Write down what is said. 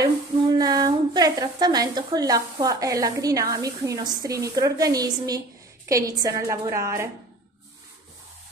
Un pre-trattamento con l'acqua e la Greenami, con i nostri microrganismi che iniziano a lavorare.